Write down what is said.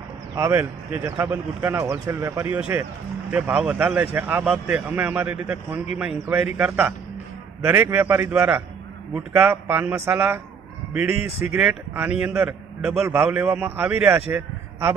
આવેલ જે જથ્થાબંધ ગુટકાના હોલસેલ વેપારીઓ છે તે ભાવ વધારે લે છે. આ બાબતે અમે અમારી રીતે ખાનગીમાં ઇન્કવાયરી કરતા દરેક વેપારી દ્વારા ગુટકા, પાન મસાલા, બીડી, સિગરેટ આની અંદર ડબલ ભાવ લેવામાં આવી રહ્યા છે. આ